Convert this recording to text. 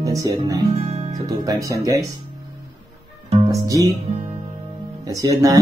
Then C add 9. So 2 times yan guys. Tapos G, then C add 9.